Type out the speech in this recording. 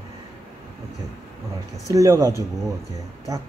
이렇게 뭐랄까 쓸려 가지고 이렇게 쫙.